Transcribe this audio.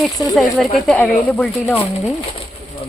XL size వరకు అయితే అవైలబిలిటీలో ఉంది.